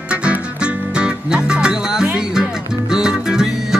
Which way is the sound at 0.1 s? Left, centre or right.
Centre.